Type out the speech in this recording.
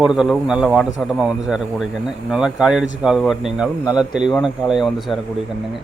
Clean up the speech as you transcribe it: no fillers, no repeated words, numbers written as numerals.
பொறுத்தளவுக்கு நல்ல வாட்ட சாட்டமாக வந்து சேரக்கூடிய கன்று. நல்லா காயடிச்சு காது வாட்டினீங்கனாலும் நல்லா தெளிவான காளையை வந்து சேரக்கூடிய கன்றுங்க.